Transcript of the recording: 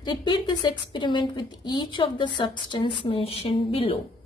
Repeat this experiment with each of the substance mentioned below.